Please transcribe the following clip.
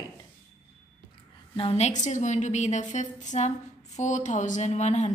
Now next is going to be the fifth sum, 4100.